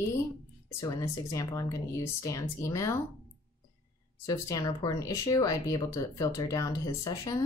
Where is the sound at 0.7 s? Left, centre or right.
Centre.